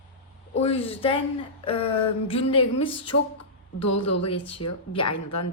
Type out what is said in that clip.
O yüzden günlerimiz çok dolu dolu geçiyor. Bir aynadan.